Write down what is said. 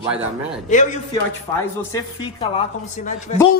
Vai dar merda? Eu e o Fiote faz, você fica lá como se nada tivesse. Bom